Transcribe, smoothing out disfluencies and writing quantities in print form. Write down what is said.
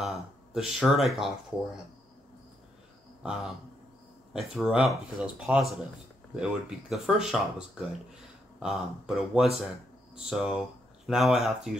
The shirt I got for it, I threw out because I was positive it would be. The first shot was good, but it wasn't. So now I have to use